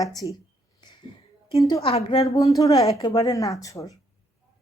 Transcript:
বাঁচি। কিন্তু আগ্রার বন্ধুরা একেবারে নাছোড়।